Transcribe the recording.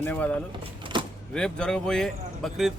ధన్యవాదాలు. రేపు జరగబోయే బక్రీద్.